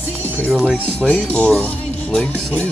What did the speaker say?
Put your leg sleeve or leg sleeve.